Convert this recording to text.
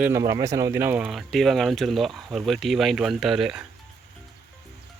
நம்ம ரமேஷனை பார்த்தீங்கன்னா டீ வாங்க அனுப்பிச்சிருந்தோம். அவர் போய் டீ வாங்கிட்டு வந்துட்டார்.